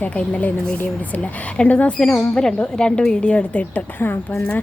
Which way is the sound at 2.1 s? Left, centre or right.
Left.